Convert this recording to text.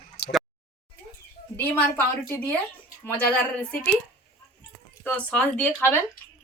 ডিম আর পাউরুটি দিয়ে মজাদার রেসিপি। তো সস দিয়ে খাবেন।